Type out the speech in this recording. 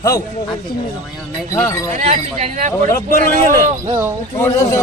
हो. बरोबर.